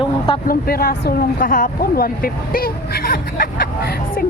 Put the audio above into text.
Yung tatlong piraso nung kahapon, 150.